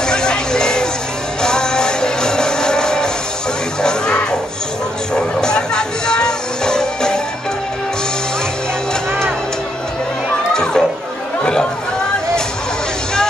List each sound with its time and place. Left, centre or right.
0.0 s music: centre
10.5 s children playing: centre